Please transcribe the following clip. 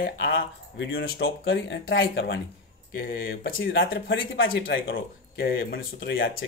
આ વિડીયોને સ્ટોપ કરી અને ટ્રાય કરવાની કે પછી રાત્રે ફરીથી પાછી ટ્રાય કરો કે મને સૂત્ર યાદ છે.